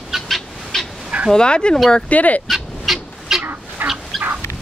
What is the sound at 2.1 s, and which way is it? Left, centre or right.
Speech, left.